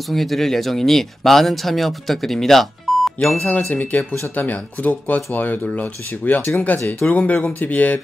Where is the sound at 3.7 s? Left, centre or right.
Left.